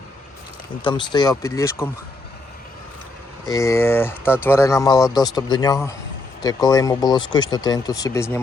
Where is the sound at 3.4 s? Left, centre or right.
Centre.